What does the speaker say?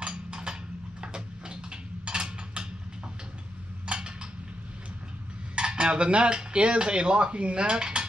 Now the nut is a locking nut.